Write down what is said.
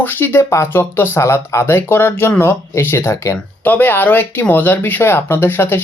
মসজিদে পাঁচ ওয়াক্ত সালাত আদায় করার জন্য এসে থাকেন। তবে আরও একটি মজার বিষয় আপনাদের সাথে।